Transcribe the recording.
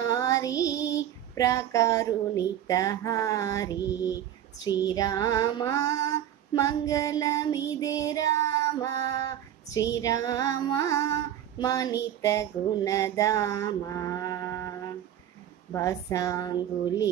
ప్రకారుణితహారి Srirama మంగళమిదే Rama Srirama మనిత గుణధామ. బసాంగులి.